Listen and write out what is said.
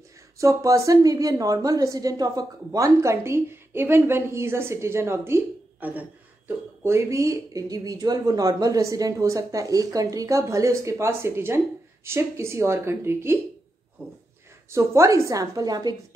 So a person may be a normal resident of one country even when he is a citizen of the other. तो कोई भी individual वो normal resident हो सकता है एक कंट्री का, भले उसके पास सिटीजनशिप किसी और कंट्री की हो। So for example, यहाँ पे।